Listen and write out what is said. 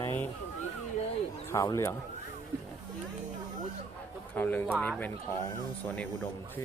ขาวเหลือง ขาวเหลืองตัวนี้เป็นของสวนเอกอุดมชื่อ